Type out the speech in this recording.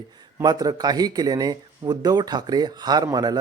मात्र काही केल्याने उद्धव ठाकरे हार मानायला.